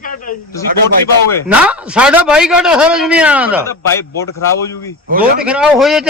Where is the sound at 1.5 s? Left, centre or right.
Centre.